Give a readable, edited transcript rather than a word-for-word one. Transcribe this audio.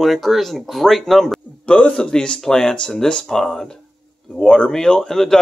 When it occurs in great numbers, both of these plants in this pond, the watermeal and the